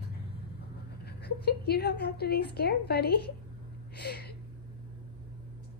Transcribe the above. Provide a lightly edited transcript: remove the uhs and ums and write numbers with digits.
You don't have to be scared, buddy.